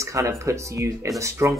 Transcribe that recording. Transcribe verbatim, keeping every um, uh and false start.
Kind of puts you in a strong